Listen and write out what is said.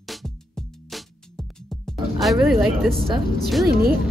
I really like this stuff. It's really neat.